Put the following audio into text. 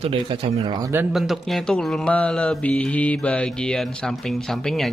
Itu dari kaca mineral dan bentuknya itu melebihi bagian samping-sampingnya.